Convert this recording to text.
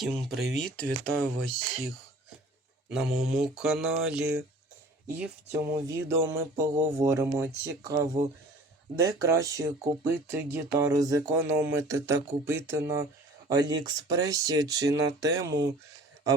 Всім привіт, вітаю вас всіх на моєму каналі. І в цьому відео ми поговоримо цікаво, де краще купити гітару, зекономити та купити на Аліекспресі чи на Тему.